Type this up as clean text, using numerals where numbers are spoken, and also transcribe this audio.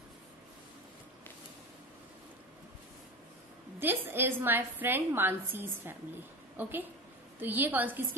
This is my friend Mansi's family. Okay, तो ये कौन किसकी?